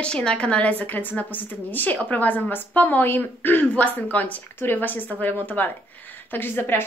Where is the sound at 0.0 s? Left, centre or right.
Centre.